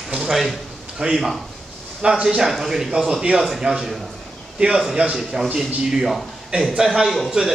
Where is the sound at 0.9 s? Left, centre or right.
Centre.